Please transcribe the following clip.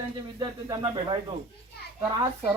त्यांचे विद्यार्थी त्यांना भेटायचो. तर आज सर.